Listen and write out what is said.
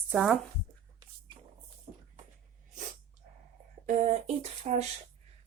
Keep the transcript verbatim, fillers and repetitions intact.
I twarz.